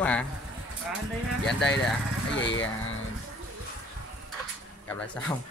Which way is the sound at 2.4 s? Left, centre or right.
Left.